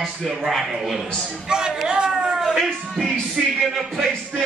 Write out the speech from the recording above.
Still rocking with us. It's BC in the place.